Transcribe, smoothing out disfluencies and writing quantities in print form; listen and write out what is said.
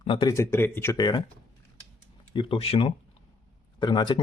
На 33,4 і в товщину 13.